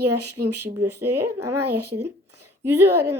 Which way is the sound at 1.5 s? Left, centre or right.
Right.